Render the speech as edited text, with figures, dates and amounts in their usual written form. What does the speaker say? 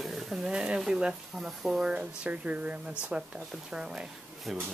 And then it'll be left on the floor of the surgery room and swept up and thrown away. They would.